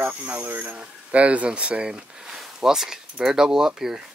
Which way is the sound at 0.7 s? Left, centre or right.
Right.